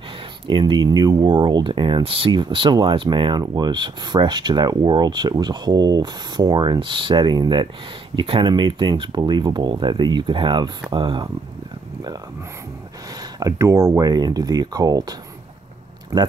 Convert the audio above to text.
in the New World, and civilized man was fresh to that world, so it was a whole foreign setting that you kind of made things believable, that you could have a doorway into the occult. That's